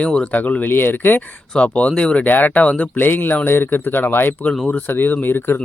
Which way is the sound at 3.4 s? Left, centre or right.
Left.